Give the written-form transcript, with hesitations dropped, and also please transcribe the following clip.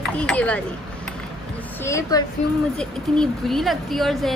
ये वाली, ये परफ्यूम मुझे इतनी बुरी लगती है और।